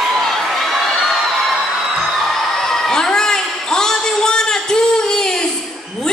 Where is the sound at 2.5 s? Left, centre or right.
Centre.